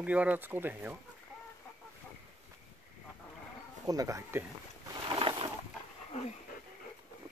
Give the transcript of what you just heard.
麦わら使うてへんよ。こん中入ってへん。